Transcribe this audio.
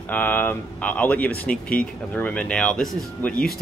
I'll let you have a sneak peek of the room I'm in now. This is what used to